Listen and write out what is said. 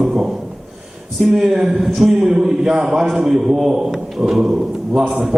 Франко. Всі ми чуємо його ім'я, бачимо його власне.